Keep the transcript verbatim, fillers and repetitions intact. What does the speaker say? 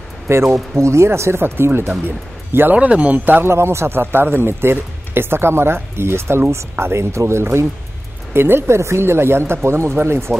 Pero pudiera ser factible también. Y a la hora de montarla vamos a tratar de meter esta cámara y esta luz adentro del rin. En el perfil de la llanta podemos ver la información.